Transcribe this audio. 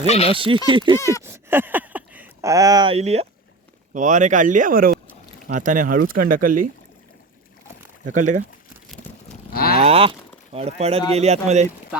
अरे नशी आ, इली हा. भावाने काढली हा बरोबर. हाताने हळूच कण ढकलली. ढकलते का? हा, पडपडत गेली आतमध्ये.